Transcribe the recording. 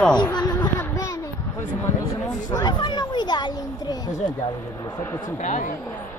Li fanno andare bene. Poi se quando si monta. Come fanno a guidarli in tre? Senti la voce, state zitto. Bravi.